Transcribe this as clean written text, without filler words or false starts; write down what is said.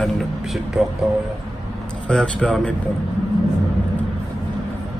Pisuttuartarujoor. Frederiksbergimiippunga.